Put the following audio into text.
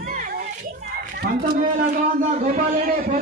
19,100 Gopal Reddy.